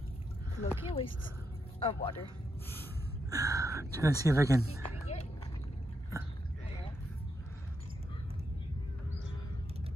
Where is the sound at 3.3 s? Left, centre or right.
Centre.